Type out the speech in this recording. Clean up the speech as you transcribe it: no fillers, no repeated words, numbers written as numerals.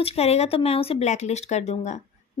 कुछ करेगा तो मैं उसे ब्लैकलिस्ट कर दूंगा।